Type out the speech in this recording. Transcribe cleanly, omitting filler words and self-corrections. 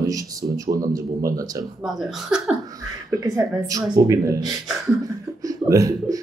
해주셨으면 좋은 남자 못 만났잖아. 맞아요. 그렇게 잘 말씀하시는. 축복이네. 네.